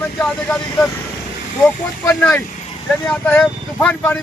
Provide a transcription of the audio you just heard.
अधिकारी इकडे डोकवत पण नाही. त्यांनी आता हे तुफान पाणी.